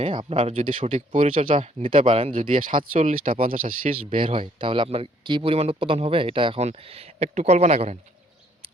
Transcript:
আপনার যদি সঠিক পরিচর্যা নিতে পারেন, যদি 47টা 50টা শীষ বের হয়, তাহলে আপনার কি পরিমাণ উৎপাদন হবে এটা এখন একটু কল্পনা করেন।